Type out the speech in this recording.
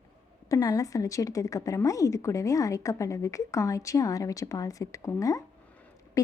இப்போ நல்லா சலிச்சு எடுத்ததுக்கப்புறமா இது கூடவே அரை கப் அளவுக்கு காய்ச்சி ஆற வச்ச பால் சேர்த்துக்கோங்க. இப்போ